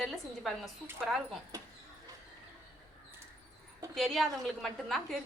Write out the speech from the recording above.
செஞ்சு பாருங்கள், சூப்பராக இருக்கும். தெரியாதவங்களுக்கு மட்டும்தான்.